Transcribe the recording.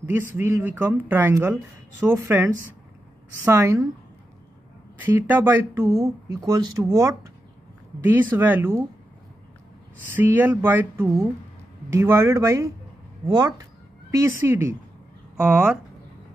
This will become triangle. So friends, sine theta by 2 equals to what? This value CL by 2 divided by what? PCD, or